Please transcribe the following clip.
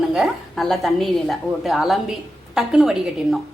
நல்லா தண்ணியில் போட்டு அலம்பி டக்குன்னு வடிகட்டிடணும்.